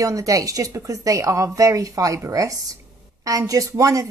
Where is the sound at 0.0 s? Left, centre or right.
Right.